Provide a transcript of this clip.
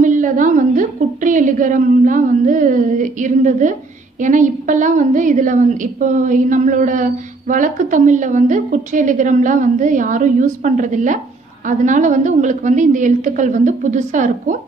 தமிழில் தான் வந்து குற்றியலிகரம்லாம் வந்து இருந்தது. ஏன்னா இப்போல்லாம் வந்து இதில் வந்து இப்போ நம்மளோட வழக்கு தமிழில் வந்து குற்றியலிகரம்லாம் வந்து யாரும் யூஸ் பண்ணுறதில்ல. அதனால வந்து உங்களுக்கு வந்து இந்த எழுத்துக்கள் வந்து புதுசாக இருக்கும்.